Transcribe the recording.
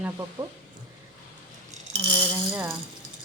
పప్పు, అదేవిధంగా.